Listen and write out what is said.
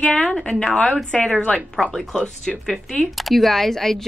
And now I would say there's like probably close to 50. You guys, I